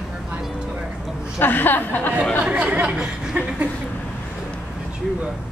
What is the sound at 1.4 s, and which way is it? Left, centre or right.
Speech, left.